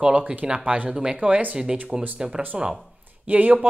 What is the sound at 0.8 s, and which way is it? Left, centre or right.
Speech, centre.